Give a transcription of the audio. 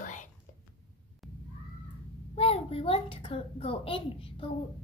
Well, we want to go in, but